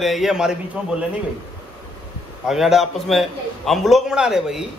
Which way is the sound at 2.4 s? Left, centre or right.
Centre.